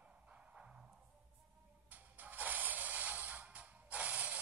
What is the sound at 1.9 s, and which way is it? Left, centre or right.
Music, right.